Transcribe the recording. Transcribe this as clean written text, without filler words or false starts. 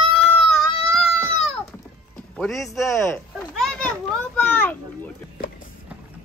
What is that? A baby robot.